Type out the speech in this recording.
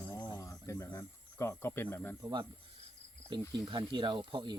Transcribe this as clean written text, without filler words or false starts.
เป็นแบบนั้น ก็เป็นแบบนั้น เพราะว่า เป็นกิ่งพันธุ์ที่เราเพาะเอง